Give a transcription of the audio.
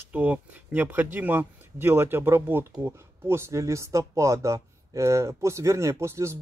Что необходимо делать обработку после листопада, после